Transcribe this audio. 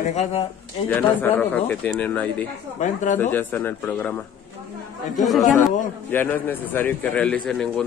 Ya nos arroja que tiene un ID. Va entrando. Entonces ya está en el programa. Entonces ya no es necesario que realice ningún